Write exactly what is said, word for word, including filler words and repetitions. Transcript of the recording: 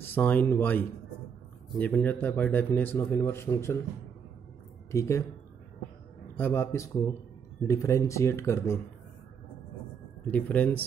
Sine y, ये बन जाता है by definition of inverse function. ठीक है, अब आप इसको डिफ्रेंशिएट कर दें, डिफरेंस।